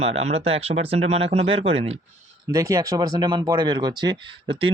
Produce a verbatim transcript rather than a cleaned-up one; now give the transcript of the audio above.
আমরা তো একশো পার্সেন্টের মান এখনও বের করিনি, দেখি একশো পার্সেন্টের মান পরে বের করছি। তো তিন।